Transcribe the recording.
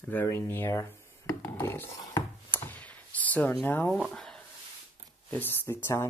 Very near this. So now this is the time.